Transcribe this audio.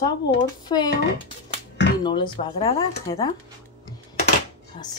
Sabor feo y no les va a agradar, ¿verdad? Así.